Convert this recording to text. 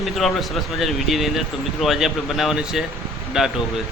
મિત્રો, આપણે સરસ મજાની વિડીયોની અંદર, તો મિત્રો, આજે આપણે બનાવવાની છે દાળ ઢોકળી.